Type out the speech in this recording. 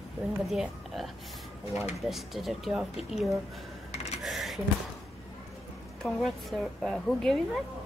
Even got the award Best Detective of the Year. You know. Congrats, sir. Who gave you that?